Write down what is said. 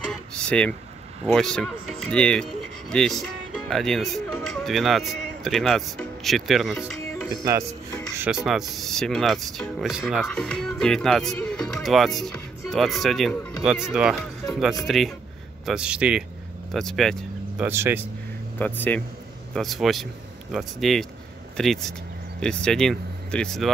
7, 8, 9, 10, 11, 12, 13, 14, 15, 16, 17, 18, 19, 20, 21, 22, 23, 24, 25, 26, 27, 28, 29, 30, 31, 32.